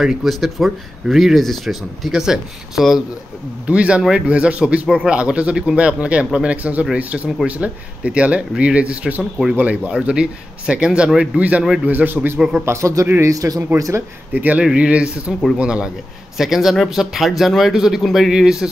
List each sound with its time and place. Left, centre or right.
0.0 s speech: centre
3.6 s a man's voice: right
12.4 s speech: centre
12.6 s a man's voice: right
14.3 s a man's voice: right
14.6 s speech: centre
16.3 s speech: centre
18.3 s speech: centre